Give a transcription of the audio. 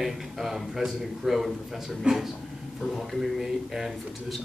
Thank President Crow and Professor Mays for welcoming me and to this.